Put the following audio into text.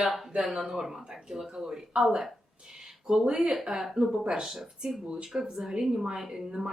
Денна норма, так, кілокалорій. Але коли, ну, по-перше, в цих булочках взагалі немає.